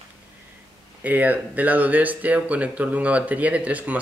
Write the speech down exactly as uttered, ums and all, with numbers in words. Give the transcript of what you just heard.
E de lado deste é o conector dunha batería de tres.